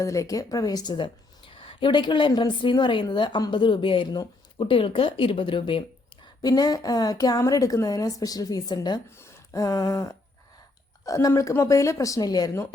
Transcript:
അതിലേക്ക് പ്രവേശിച്ചത്. ഇവിടേക്കുള്ള entrance fee എന്ന് പറയുന്നത് 50 രൂപയായിരുന്നു. കുട്ടികൾക്ക് 20 രൂപയും. പിന്നെ ക്യാമറ എടുക്കുന്നതിന് സ്പെഷ്യൽ ഫീസുണ്ട്. നമ്മൾക്ക് മൊബൈൽ പ്രശ്നമില്ലായിരുന്നു.